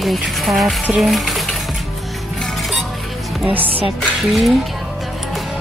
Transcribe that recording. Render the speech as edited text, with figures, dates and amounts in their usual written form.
24. Essa aqui.